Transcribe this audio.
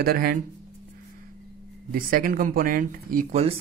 Other hand, the second component equals.